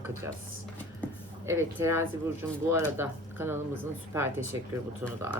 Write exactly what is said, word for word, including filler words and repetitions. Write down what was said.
Bakacağız. Evet Terazi burcum, bu arada kanalımızın süper teşekkür butonu da.